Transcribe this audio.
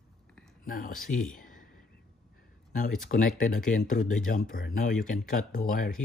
Now see, now it's connected again through the jumper. Now you can cut the wire here.